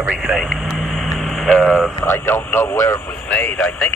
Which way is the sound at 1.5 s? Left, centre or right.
Left.